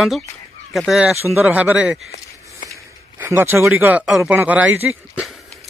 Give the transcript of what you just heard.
କେତେ ସୁନ୍ଦର ଭାବରେ ଗଛ ଗୁଡ଼ିକ ରୋପଣ କରାଯାଇଛି।